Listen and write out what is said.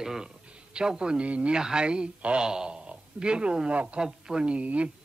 チョコに2杯、ビールもコップに1